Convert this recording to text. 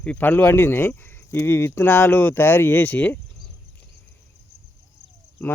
ఈ పండ్లు పండినాయి. ఇవి విత్తనాలు తయారు చేసి.